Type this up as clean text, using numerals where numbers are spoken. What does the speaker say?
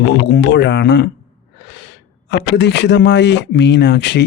പോകുമ്പോഴാണ് അപ്രതീക്ഷിതമായി മീനാക്ഷി.